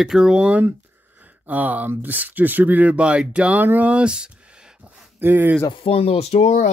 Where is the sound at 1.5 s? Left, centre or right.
Right.